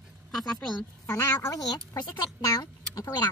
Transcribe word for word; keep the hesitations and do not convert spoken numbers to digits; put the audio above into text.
Tesla screen. So now over here, push the clip down and pull it out.